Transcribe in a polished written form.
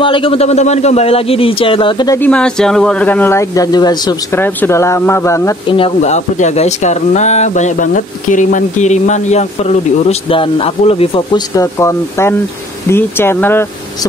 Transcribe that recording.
Assalamualaikum teman-teman, kembali lagi di channel Kedai Dimas. Jangan lupa tekan like dan juga subscribe. Sudah lama banget ini aku nggak upload ya guys, karena banyak banget kiriman-kiriman yang perlu diurus dan aku lebih fokus ke konten di channel.